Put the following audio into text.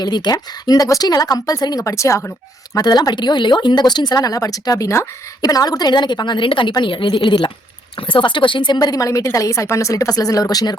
எழுதியிருக்கேன். இந்த கொஸ்டின் எல்லாம் கம்பல்சரி நீங்கள் படிச்சே ஆகணும். மற்றதெல்லாம் படிக்கிறியோ இல்லையோ, இந்த கொஸ்டின்ஸ் எல்லாம் நல்லா படிச்சுட்டு அப்படின்னா, இப்போ நாலு கொடுத்து ரெண்டு தானே கேட்பாங்க, அந்த ரெண்டு கண்டிப்பாக நீ எழுதிடலாம். So first question, செம்பருதி மலைமேட்டில் தலையை சாய்ப்பான்னு சொல்லிட்டு ஃபர்ஸ்ட் லெசனில் ஒரு கொஸ்டின்.